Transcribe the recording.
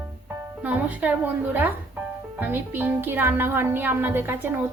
নমস্কার বন্ধুরা, আমি পিঙ্কি রান্নাঘর নিয়ে আপনাদের কাছে নতুন।